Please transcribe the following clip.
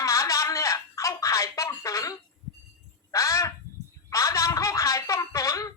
หมาดำเนี่ยเข้าข่ายต้มตุ๋น นะ หมาดำเข้าข่ายต้มตุ๋น